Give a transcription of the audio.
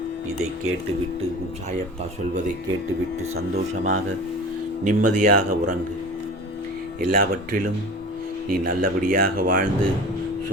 இதை கேட்டுவிட்டு, உன் சாயப்பா சொல்வதை கேட்டுவிட்டு சந்தோஷமாக நிம்மதியாக உறங்கு. எல்லாவற்றிலும் நீ நல்லபடியாக வாழ்ந்து.